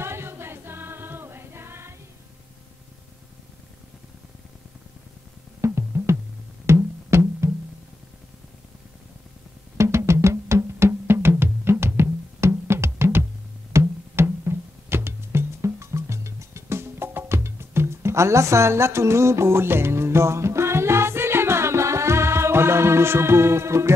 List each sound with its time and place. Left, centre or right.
0.0 s music: right
5.6 s music: right
9.8 s music: right